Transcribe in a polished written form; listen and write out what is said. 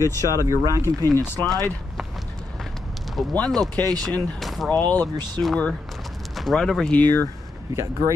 Good shot of your rack and pinion slide. But one location for all of your sewer right over here. You got gray.